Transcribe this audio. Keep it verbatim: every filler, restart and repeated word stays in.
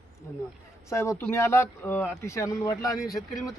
धन्यवाद साहेब, तुम्ही आलात, अ, अतिशय आनंद वाटला आणि शेतकरी मित्र.